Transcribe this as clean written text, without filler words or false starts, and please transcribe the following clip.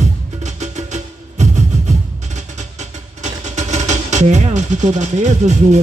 Dance toda mesa.